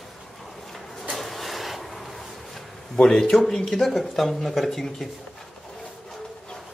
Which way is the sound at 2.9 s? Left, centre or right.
Centre.